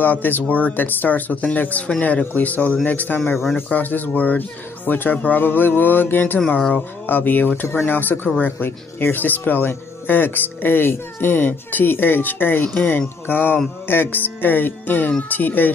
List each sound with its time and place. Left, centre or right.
0.0 s speech: left